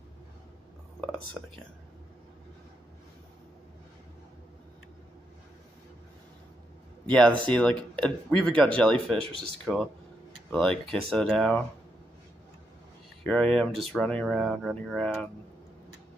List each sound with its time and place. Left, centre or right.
1.0 s whispering: centre
7.1 s speech: centre
13.2 s speech: centre